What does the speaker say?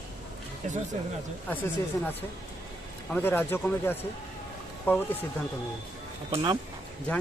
Association আছে, আমাদের রাজ্য কমিটি আছে, পরবর্তী সিদ্ধান্ত নেবে। আপনার নাম?